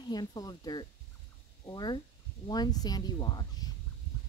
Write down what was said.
Handful of dirt, or one sandy wash.